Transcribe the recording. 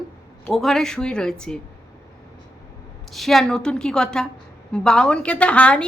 ও ঘরে শুয়ে রয়েছে। সে আর নতুন কি কথা, বাউনকে তো হানি।